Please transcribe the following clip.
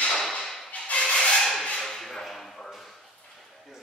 So you did that one part.